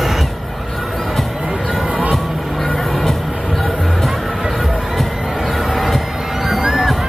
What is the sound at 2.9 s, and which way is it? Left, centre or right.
Music, centre.